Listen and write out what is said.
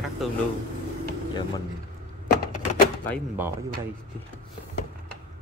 Cắt tương đương. Giờ mình lấy mình bỏ vô đây.